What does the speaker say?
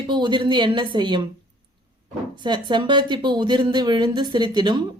பூ உதிர்ந்து என்ன செய்யும்? செம்பருத்தி பூ உதிர்ந்து விழுந்து சிரித்திடும்.